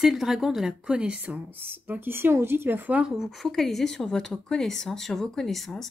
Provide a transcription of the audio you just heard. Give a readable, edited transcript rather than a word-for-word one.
C'est le dragon de la connaissance. Donc ici, on vous dit qu'il va falloir vous focaliser sur votre connaissance, sur vos connaissances.